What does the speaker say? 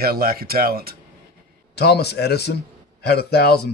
Had a lack of talent. Thomas Edison had 1,000